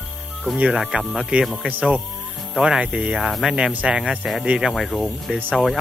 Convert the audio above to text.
cũng như là cầm ở kia một cái xô. Tối nay thì mấy anh em Sang sẽ đi ra ngoài ruộng để soi.